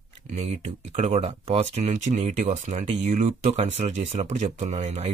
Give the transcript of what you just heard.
Negative. ఇక్కడ కూడా positive నుంచి నెగిటివ్ వస్తుంది. అంటే ఈ లూప్తో కన్సిడర్ చేసినప్పుడు చెప్తున్నాను నేను.